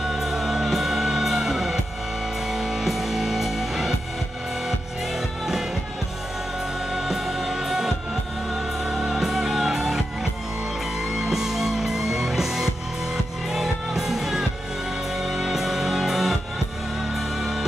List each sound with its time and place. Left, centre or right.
0.0 s music: centre
6.9 s music: centre
11.1 s music: centre